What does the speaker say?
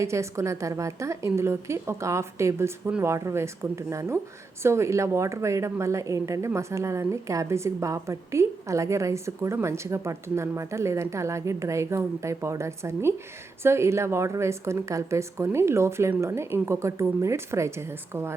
చేసుకున్న తర్వాత ఇందులోకి ఒక half table spoon water వేసుకుంటున్నాను. సో ఇలా వాటర్ వేయడం వల్ల ఏంటంటే మసాలాలన్నీ క్యాబేజీకి బాగా పట్టి అలాగే రైస్ కూడా మంచిగా పడుతుంది అనమాట. లేదంటే అలాగే డ్రైగా ఉంటాయి పౌడర్స్ అన్నీ. సో ఇలా వాటర్ వేసుకొని కలిపేసుకొని లో ఫ్లేమ్లోనే ఇంకొక 2 మినిట్స్ ఫ్రై చేసేసుకోవాలి.